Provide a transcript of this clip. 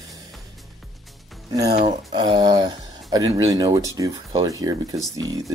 Now, I didn't really know what to do for color here because the